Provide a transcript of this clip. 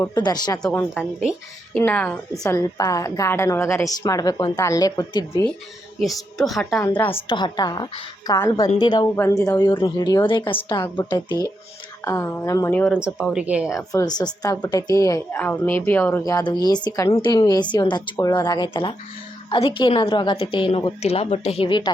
ಕೊಟ್ಟು ದರ್ಶನ ತೊಗೊಂಡು ಬಂದ್ವಿ. ಇನ್ನು ಸ್ವಲ್ಪ ಗಾರ್ಡನ್ ಒಳಗೆ ರೆಸ್ಟ್ ಮಾಡಬೇಕು ಅಂತ ಅಲ್ಲೇ ಕೂತಿದ್ವಿ. ಎಷ್ಟು ಹಠ ಅಂದ್ರೆ ಅಷ್ಟು ಹಠ. ಕಾಲು ಬಂದಿದಾವು ಬಂದಿದಾವು, ಇವ್ರನ್ನ ಹಿಡಿಯೋದೇ ಕಷ್ಟ ಆಗ್ಬಿಟ್ಟೈತಿ. ನಮ್ಮ ಮನೆಯವ್ರು ಒಂದು ಸ್ವಲ್ಪ ಅವರಿಗೆ ಫುಲ್ ಸುಸ್ತಾಗ್ಬಿಟ್ಟೈತಿ. ಮೇ ಬಿ ಅವ್ರಿಗೆ ಅದು AC, continue AC ಒಂದು ಹಚ್ಕೊಳ್ಳೋದಾಗೈತಲ್ಲ, ಅದಕ್ಕೆ ಏನಾದರೂ ಆಗತೈತೆ ಏನೋ ಗೊತ್ತಿಲ್ಲ, ಬಟ್ ಹೆವಿ.